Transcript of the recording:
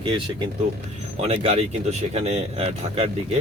এসে কিন্তু অনেক গাড়ি কিন্তু সেখানে ঢাকার দিকে।